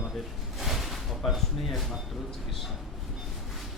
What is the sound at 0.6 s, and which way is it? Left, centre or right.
Speech, centre.